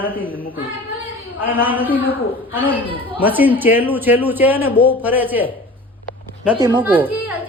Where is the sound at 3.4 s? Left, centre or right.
Centre.